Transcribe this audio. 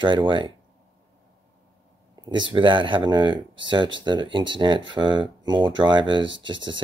Straight away. This without having to search the internet for more drivers just to see.